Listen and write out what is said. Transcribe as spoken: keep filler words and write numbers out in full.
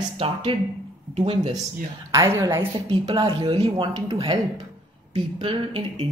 Started doing this, Yeah. I realized that people are really wanting to help. People in